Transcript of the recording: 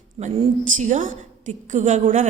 మంచిగా తిక్కుగా కూడా.